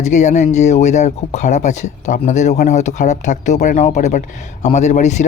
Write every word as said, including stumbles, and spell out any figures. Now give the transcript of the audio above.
আজকে জানেন যে ওয়েদার খুব খারাপ আছে, তো আপনাদের ওখানে হয়তো খারাপ থাকতেও পারে, নাও পারে, বাট আমাদের বাড়ি।